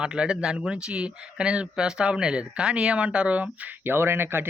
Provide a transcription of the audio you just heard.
మాట్లాడి దాని గురించి కనీసం ప్రస్తావనే లేదు. కానీ ఏమంటారు? ఎవరైనా కఠిన.